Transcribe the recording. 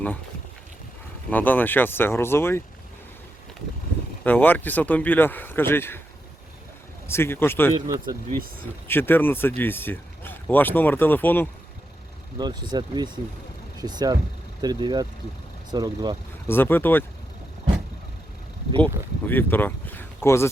На даний час це грузовий. Вартість автомобіля, кажіть, скільки коштує? 14 200. 14 200. Ваш номер телефону? 068 60 3 дев'ятки 42. Запитувати Віктор. Віктора. Кого.